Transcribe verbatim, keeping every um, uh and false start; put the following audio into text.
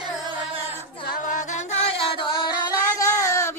जावा गंगा या द्वाराला ग.